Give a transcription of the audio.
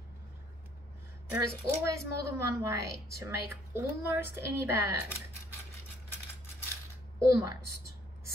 There is always more than one way to make almost any bag. Almost.